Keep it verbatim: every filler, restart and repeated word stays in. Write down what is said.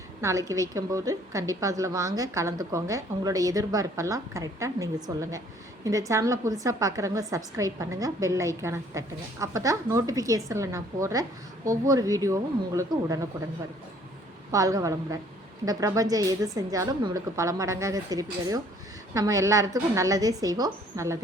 நாளைக்கு வைக்கும்போது கண்டிப்பாக அதில் வாங்க, கலந்துக்கோங்க. உங்களோட எதிர்பார்ப்பெல்லாம் கரெக்டாக நீங்கள் சொல்லுங்கள். இந்த சேனலை புதுசாக பார்க்குறவங்க சப்ஸ்கிரைப் பண்ணுங்கள், பெல் ஐக்கானை தட்டுங்க. அப்போ தான் நோட்டிஃபிகேஷனில் நான் போடுற ஒவ்வொரு வீடியோவும் உங்களுக்கு உடனுக்குடன் வரும். வாழ்க வளமுடன். இந்த பிரபஞ்சம் எது செஞ்சாலும் நம்மளுக்கு பல மடங்காக திருப்பி தரும். நம்ம எல்லாத்துக்கும் நல்லதே செய்வோம், நல்லதே.